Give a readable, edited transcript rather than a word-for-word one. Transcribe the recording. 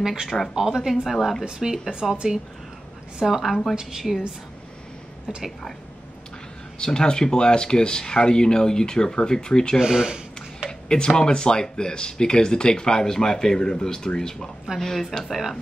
Mixture of all the things I love, the sweet, the salty. So I'm going to choose the Take 5. Sometimes people ask us, how do you know you two are perfect for each other? It's moments like this, because the Take 5 is my favorite of those three as well. I knew he was going to say that.